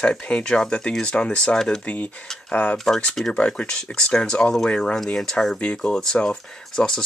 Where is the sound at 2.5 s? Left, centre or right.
Left.